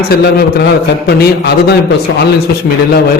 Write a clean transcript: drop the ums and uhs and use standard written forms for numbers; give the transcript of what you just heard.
எல்லாருமே பார்த்தீங்கன்னா அதை கட் பண்ணி அதுதான் இப்போ ஆன்லைன் சோஷியல் மீடியாவில்.